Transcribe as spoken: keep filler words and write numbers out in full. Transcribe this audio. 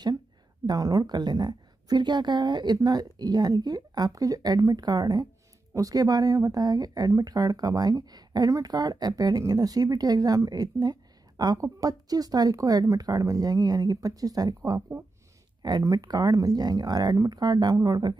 Download कर लेना है। फिर क्या कहा है इतना, यानी कि आपके जो एडमिट कार्ड हैं उसके बारे में बताया गया, एडमिट कार्ड कब आएंगे। Admit card appearing in the C B T exam इतने आपको पच्चीस तारीख को एडमिट कार्ड मिल जाएंगे, यानी कि पच्चीस तारीख को आपको एडमिट कार्ड मिल जाएंगे। और admit card download करके।